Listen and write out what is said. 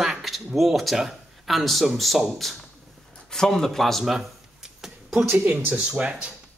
Extract water and some salt from the plasma, put it into sweat.